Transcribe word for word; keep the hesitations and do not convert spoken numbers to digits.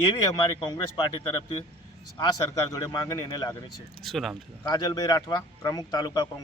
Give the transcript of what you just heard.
એવી અમારી કોંગ્રેસ પાર્ટી તરફથી આ સરકાર જોડે માંગણી અને લાગણી છે. શું નામ છે? કાજલભાઈ રાઠવા, પ્રમુખ, તાલુકા કોંગ્રેસ.